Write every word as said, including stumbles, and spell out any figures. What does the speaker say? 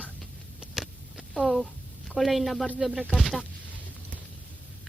O, kolejna bardzo dobra karta.